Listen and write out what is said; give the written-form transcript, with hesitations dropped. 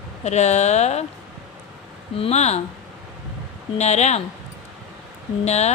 र म नरम। न।